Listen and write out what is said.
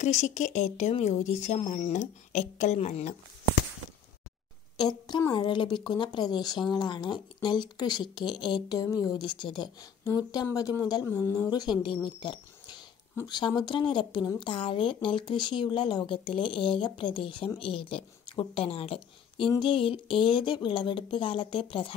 കൃഷിക്ക് ഏറ്റവും യോജിച്ച മണ്ണ് എക്കൽ മണ്ണ്. എത്ര മഴ ലഭിക്കുന്ന പ്രദേശങ്ങളാണ് നെൽകൃഷിക്ക് ഏറ്റവും യോജിച്ചത്? 150 മുതൽ 300 സെന്റിമീറ്റർ. സമുദ്രനിരപ്പിനും താഴെ നെൽകൃഷിയുള്ള ലോകത്തിലെ ഏക പ്രദേശം ഏത്? കുട്ടനാട്. ഇന്ത്യയിൽ ഏത് വിളവെടുപ്പ് കാലത്തെ പ്രധാന